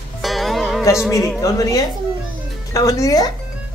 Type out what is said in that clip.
कश्मीरी। कौन बनी है? क्या बनी है?